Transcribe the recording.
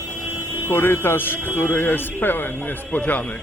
Korytarz, który jest pełen niespodzianek.